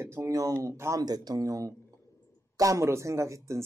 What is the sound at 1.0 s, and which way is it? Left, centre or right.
A woman's voice, right.